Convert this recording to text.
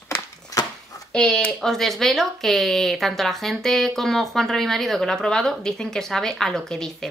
Os desvelo que tanto la gente como Juan mi marido, que lo ha probado, dicen que sabe a lo que dice.